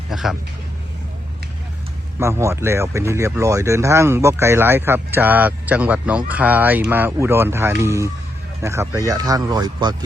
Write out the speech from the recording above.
นะครับ มาหอดแล้วเป็นที่เรียบร้อยเดินทางบ่ไกลหลายครับ จากจังหวัดหนองคายมาอุดรธานี นะครับ ระยะทาง100กว่ากิ